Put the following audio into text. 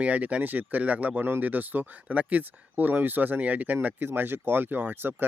या ठिकाणी शेतकरी दाखला बनवून देत असतो. तर नक्कीच पूर्ण विश्वासाने या ठिकाणी नक्कीच माझ्याशी कॉल किंवा व्हॉट्सअप करा.